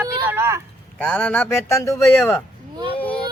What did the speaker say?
કારા ના પહેરતા ને તું ભાઈ હવે.